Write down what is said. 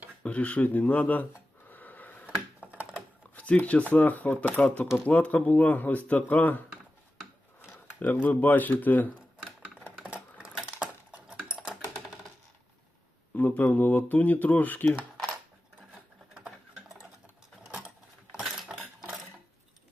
Грішить не надо. В цих часах от така тільки платка була, ось така. Як ви бачите, напевно, латуні трошки.